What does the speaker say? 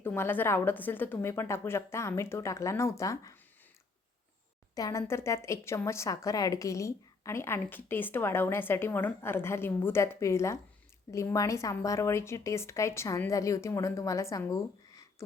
तुम्हाला जर आवडत असेल तर तुम्ही पण टाकू शकता, आम्ही तो टाकला नव्हता. त्यानंतर त्यात 1 चम्मच साखर ॲड केली आणि आणखी टेस्ट वाढवण्यासाठी म्हणून अर्धा लिंबू त्यात पिळला. लिंब आणि सांबारवडीची टेस्ट काय छान झाली होती म्हणून तुम्हाला सांगू.